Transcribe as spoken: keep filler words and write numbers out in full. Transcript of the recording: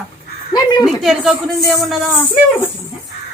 నీకు తెలుకోకునింది ఏమున్నదో. మీ ఊరికి వచ్చిందా?